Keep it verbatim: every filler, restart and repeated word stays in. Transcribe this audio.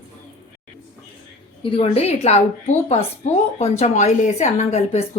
ఇదిగోండి, ఇట్లా ఉప్పు, పసుపు, కొంచెం ఆయిల్ వేసి అన్నం కలిపేసుకున్నాను.